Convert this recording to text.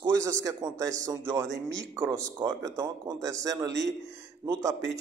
Coisas que acontecem são de ordem microscópica, estão acontecendo ali no tapete.